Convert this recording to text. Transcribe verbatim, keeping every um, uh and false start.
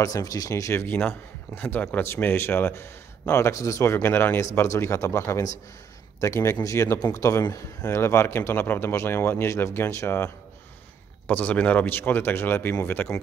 Palcem wciśnie i się wgina. To akurat śmieję się, ale no ale tak w cudzysłowie, generalnie jest bardzo licha ta blacha, więc takim jakimś jednopunktowym lewarkiem to naprawdę można ją nieźle wgiąć, a po co sobie narobić szkody, także lepiej, mówię, taką